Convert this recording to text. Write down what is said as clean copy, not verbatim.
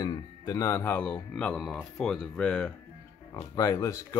And the non-holo Malamar for the rare. All right, let's go.